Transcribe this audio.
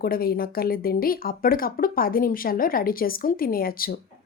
కూడా వేయనక్కర్లేదండి. అప్పటికప్పుడు 10 నిమిషాల్లో రెడీ చేసుకుని తినేయచ్చు.